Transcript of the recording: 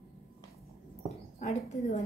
அடுத்தது.